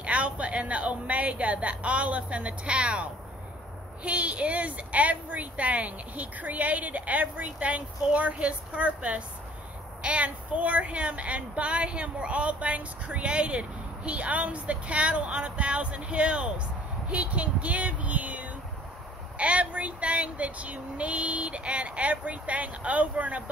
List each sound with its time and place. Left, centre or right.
0.0 s speech: right